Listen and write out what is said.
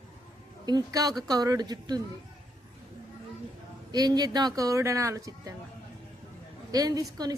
ఇంకా ఒక కౌరుడు జుట్టు ఉంది. ఏం చేద్దాం ఒక కౌరుడు అని ఆలోచిస్తాను. ఏం తీసుకొని?